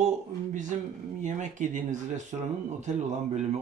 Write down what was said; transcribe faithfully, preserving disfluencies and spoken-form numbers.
Bu bizim yemek yediğimiz restoranın otel olan bölümü.